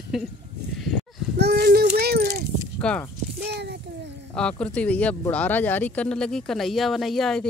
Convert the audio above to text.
का आकृति भैया बुढ़ारा जारी करने लगी, कन्हैया वनैया।